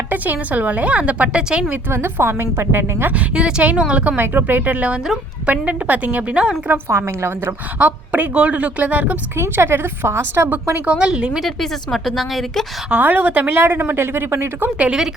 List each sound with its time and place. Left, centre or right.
0.1 s a woman's voice: right; by 1.6 s centre
1.9 s a woman's voice: right
3.1 s a woman's voice: right
4.2 s a woman's voice: right
6.8 s a woman's voice: right
7.8 s a woman's voice: right
9.4 s a woman's voice: right
10.5 s a woman's voice: right
10.9 s a woman's voice: centre
11.3 s a woman's voice: centre
12.9 s a woman's voice: right
13.5 s a woman's voice: right